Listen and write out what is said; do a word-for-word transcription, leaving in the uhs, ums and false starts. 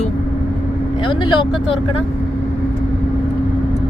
ഒന്ന് ലോക്ക് തുറക്കണം.